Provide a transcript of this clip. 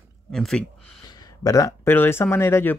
En fin, ¿verdad? Pero de esa manera yo he